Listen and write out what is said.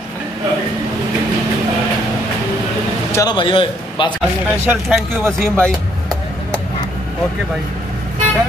चलो भाई ओए बस। Special thank you Wasim भाई। ओके भाई।